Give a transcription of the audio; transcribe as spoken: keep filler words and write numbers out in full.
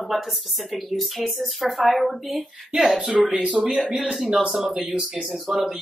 What the specific use cases for FHIR would be? Yeah, absolutely. So we are, we are listing down some of the use cases. One of the